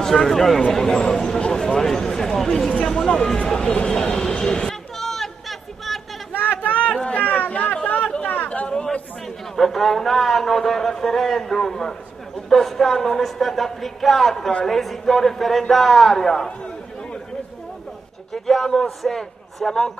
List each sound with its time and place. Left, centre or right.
0.0 s a man's voice: centre; by 3.9 s left
3.9 s a man's voice: centre
4.9 s a sound: centre
6.6 s a sound: left
7.2 s chatter: left
9.6 s a man's voice: centre
18.3 s a man's voice: centre